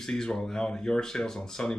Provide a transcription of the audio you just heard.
These while out at yard sales on Sunday.